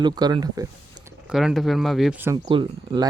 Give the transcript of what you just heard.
Current affair. Current અફેરમાં web સંકુલ.